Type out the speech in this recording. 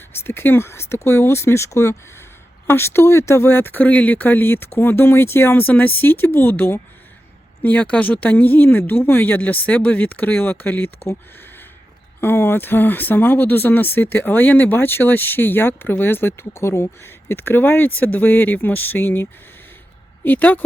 З такою усмішкою: "А что это вы открыли калитку? Думаете, я вам заносить буду?" Я кажу: "Та ні, не думаю, я для себе відкрила калітку. От, сама буду заносити", але я не бачила ще, як привезли ту кору. Відкриваються двері в машині. І так.